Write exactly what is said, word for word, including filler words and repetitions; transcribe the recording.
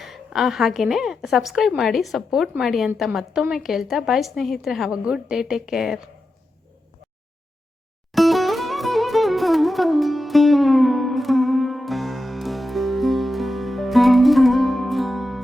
ಹಾಗೆಯೇ ಸಬ್ಸ್ಕ್ರೈಬ್ ಮಾಡಿ, ಸಪೋರ್ಟ್ ಮಾಡಿ ಅಂತ ಮತ್ತೊಮ್ಮೆ ಕೇಳ್ತಾ, ಬಾಯ್ ಸ್ನೇಹಿತರೆ. Have a good day, take care.